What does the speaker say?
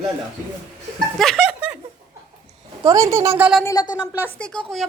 Wala lang, sige. Ito rin, tinanggalan nila to ng plastic ko, Kuya.